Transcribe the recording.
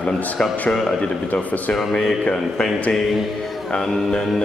I've done sculpture, I did a bit of ceramic and painting, and then